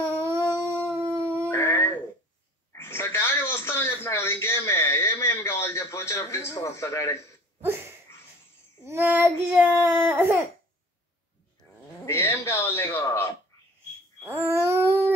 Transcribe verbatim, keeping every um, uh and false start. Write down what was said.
ఏయ్. సరే డాడీ వస్తానని చెప్పినా కదా, ఇంకేమే ఏమేమి కావాలి చెప్పు, వచ్చినప్పుడు తీసుకొని వస్తా డాడీ. నాకు ఏం కావాలి నీకు?